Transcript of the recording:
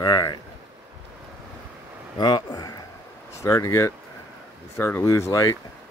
All right. Well, starting to lose light.